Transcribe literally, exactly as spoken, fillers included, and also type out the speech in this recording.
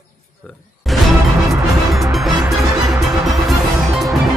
సరే.